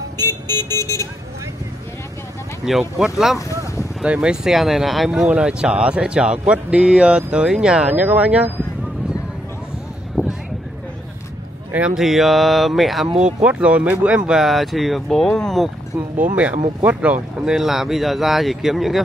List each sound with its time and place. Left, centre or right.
0.2 s vehicle: left
2.6 s speech: centre
4.0 s speech: centre
5.3 s speech: centre
7.9 s speech: right
10.2 s a sound: right
11.9 s speech: centre
13.2 s speech: centre
14.4 s speech: centre
16.3 s speech: right
17.5 s speech: centre